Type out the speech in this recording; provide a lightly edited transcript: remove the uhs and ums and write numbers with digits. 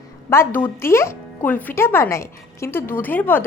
বা দুধ দিয়ে কুলফিটা বানায়, কিন্তু দুধের বদলে।